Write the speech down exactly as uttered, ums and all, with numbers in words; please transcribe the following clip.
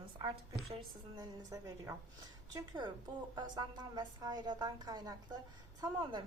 Artık güçleri sizin elinize veriyor. Çünkü bu özlemden vesaireden kaynaklı tamamen.